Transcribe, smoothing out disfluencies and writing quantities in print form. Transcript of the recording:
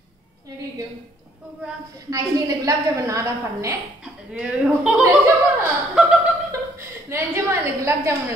எப்படி இருக்கு? ஆக்சுவலி இந்த குலாப் ஜாமுன் நான் தான் பண்ணேன். நிஜமா இந்த குலாப் ஜாமுன்.